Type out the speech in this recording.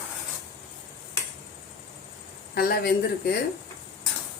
நல்லா வெந்திருக்கு.